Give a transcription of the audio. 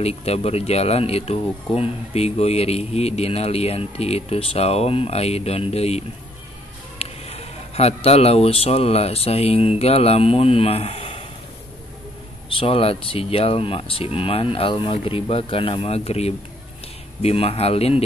Berjalan itu hukum fi ghairihi dina lianti itu saum aidon deui. Hatta law shalla sehingga lamun mah salat si jalma si man al maghriba kana magrib bimahalin.